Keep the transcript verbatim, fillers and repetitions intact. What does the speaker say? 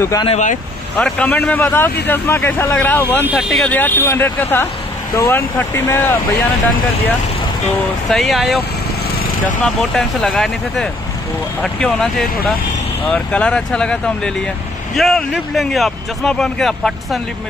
दुकान है भाई। और कमेंट में बताओ कि चश्मा कैसा लग रहा है। वन थर्टी का दिया, टू हंड्रेड का था तो वन थर्टी में भैया ने डन कर दिया, तो सही आयो। चश्मा बहुत टाइम से लगाए नहीं थे, तो हटके होना चाहिए थोड़ा, और कलर अच्छा लगा तो हम ले लिए। ये लिफ्ट लेंगे आप चश्मा पहन के, आप फट सन लिफ्ट में।